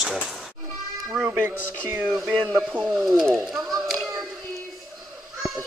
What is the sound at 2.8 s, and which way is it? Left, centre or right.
Speech, centre.